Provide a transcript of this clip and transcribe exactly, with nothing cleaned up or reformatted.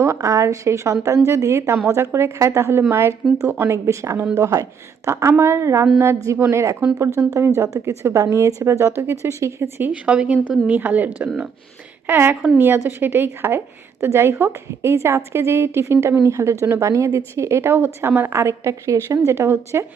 আর সেই সন্তান যদি তা মজা করে খায় তাহলে মায়ের কিন্তু অনেক বেশি আনন্দ হয়। তো আমার রান্নার জীবনের এখন পর্যন্ত আমি যত কিছু বানিয়েছি বা যত কিছু শিখেছি সবই কিন্তু নিহালের জন্য। হ্যাঁ, এখন নিয়াজও সেটাই খায়। তো যাই হোক, এই যে আজকে যে টিফিনটা আমি নিহালের জন্য বানিয়ে দিচ্ছি, এটাও হচ্ছে আমার আরেকটা ক্রিয়েশন, যেটা হচ্ছে।